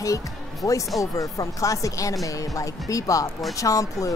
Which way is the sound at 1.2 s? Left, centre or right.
Left.